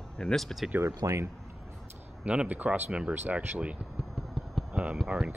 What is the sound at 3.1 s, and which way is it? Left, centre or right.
Speech, right.